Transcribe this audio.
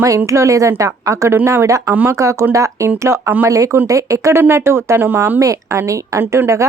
అమ్మ ఇంట్లో లేదంట. అక్కడున్న ఆవిడ అమ్మ కాకుండా ఇంట్లో అమ్మ లేకుంటే ఎక్కడున్నట్టు, తను మా అమ్మే అని అంటుండగా.